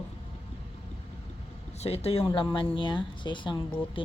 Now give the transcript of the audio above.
So ito yung laman niya sa isang bote.